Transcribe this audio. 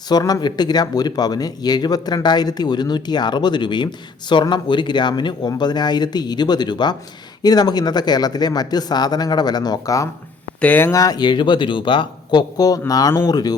സ്വർണം 8 ഗ്രാം ഒരു പവന് 72,160 രൂപയും സ്വർണം ഒരു ഗ്രാമിന് 9,020 രൂപ. ഇനി നമുക്ക് ഇന്നത്തെ കേരളത്തിലെ മറ്റ് സാധനങ്ങളുടെ വില നോക്കാം. തേങ്ങ 70 രൂപ, കൊക്കോ 400 രൂപ.